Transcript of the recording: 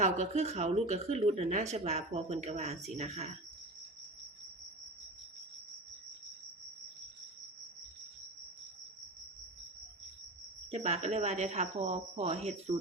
เข้าก็คือเข้าหลุดก็คือหลุดน่ะนะชบาพ่อเพิ่นก็ว่าจั่งซี้นะคะ ชบาก็เลยว่าเดี๋ยวถ้าพ่อเฮ็ดสูตร